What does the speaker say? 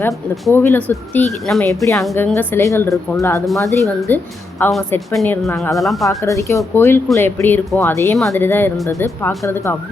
இந்த கோவிலை சுற்றி நம்ம எப்படி அங்கங்கே சிலைகள் இருக்கும்ல, அது மாதிரி வந்து அவங்க செட் பண்ணியிருந்தாங்க. அதெல்லாம் பார்க்குறதுக்கே ஒரு கோயிலுக்குள்ளே எப்படி இருக்கும் அதே மாதிரி தான் இருந்தது. பார்க்குறதுக்கு அவ்வளோ.